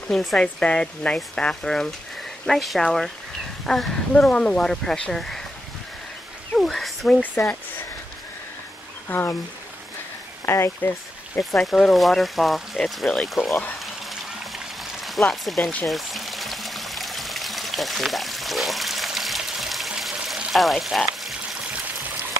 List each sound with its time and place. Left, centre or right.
0.1 s speech: centre
0.4 s speech: centre
6.6 s a sound: centre
7.4 s speech: left
9.1 s speech: left
10.4 s speech: left
11.3 s speech: centre
15.4 s speech: centre
15.9 s pour: centre